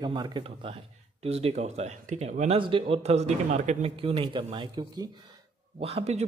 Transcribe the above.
का मार्केट होता है, ट्यूसडे का होता है, ठीक है। वेडनेसडे और थर्सडे के मार्केट में क्यों नहीं करना है, क्योंकि वहाँ पे जो